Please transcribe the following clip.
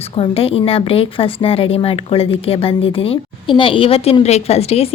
ಮುಗಿಸ್ಕೊಂಡೆ. ಇನ್ನು ಬ್ರೇಕ್ಫಾಸ್ಟ್ನ ರೆಡಿ ಮಾಡ್ಕೊಳ್ಳೋದಕ್ಕೆ ಬಂದಿದ್ದೀನಿ. ಇನ್ನು ಇವತ್ತಿನ ಬ್ರೇಕ್ಫಾಸ್ಟ್ಗೆ.